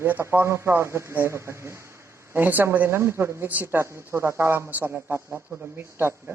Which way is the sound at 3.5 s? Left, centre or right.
Right.